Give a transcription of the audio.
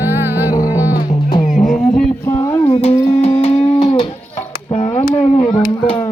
நெஞ்சில் பாயுது காம.